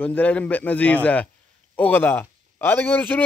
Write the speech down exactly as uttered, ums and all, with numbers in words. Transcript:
Gönderelim pekmezinize. O kadar. Hadi görüşürüz.